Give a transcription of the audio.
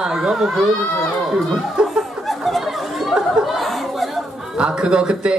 이거 한번 보여주세요. 아, 그거 그때.